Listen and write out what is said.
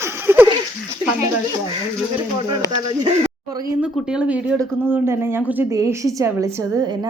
പുറകിൽ നിന്ന് കുട്ടികൾ വീഡിയോ എടുക്കുന്നത് കൊണ്ട് തന്നെ ഞാൻ കുറച്ച് ദേഷിച്ചാണ് വിളിച്ചത്. എന്നെ.